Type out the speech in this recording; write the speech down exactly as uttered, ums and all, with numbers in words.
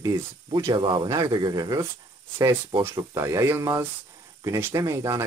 Biz bu cevabı nerede görüyoruz? Ses boşlukta yayılmaz. Güneşte meydana